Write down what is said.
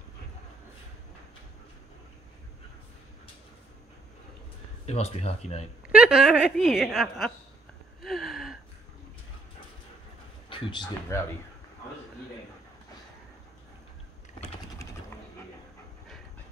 It must be hockey night. Yeah. Cooch is getting rowdy. I was eating.